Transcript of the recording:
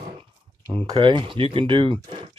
Okay, you can do